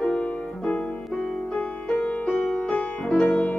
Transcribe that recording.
(no speech)